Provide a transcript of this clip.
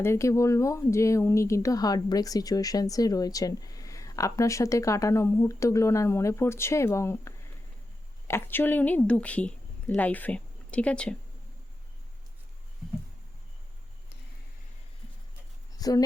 তাদেরকে বলবো যে উনি কিন্তু হার্ট ব্রেক সিচুয়েশানসে রয়েছেন। আপনার সাথে কাটানো মুহূর্তগুলো ওনার মনে পড়ছে এবং অ্যাকচুয়ালি উনি দুঃখী লাইফে, ঠিক আছে? সো।